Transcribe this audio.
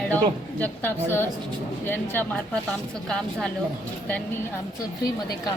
Madam Jagtap sir यांच्यामार्फत आमचं काम झालं. त्यांनी आमचं फ्रीमध्ये काम.